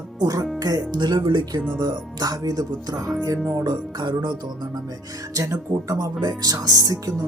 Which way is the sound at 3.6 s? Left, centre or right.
Right.